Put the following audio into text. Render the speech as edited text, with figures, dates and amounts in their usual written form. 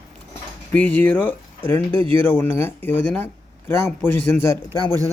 P0201ங்க. இது பார்த்தீங்கன்னா crank position sensor. Crank position.